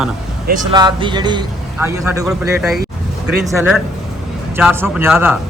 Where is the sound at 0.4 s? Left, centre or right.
Right.